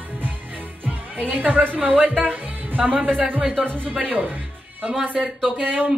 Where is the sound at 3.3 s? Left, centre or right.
Right.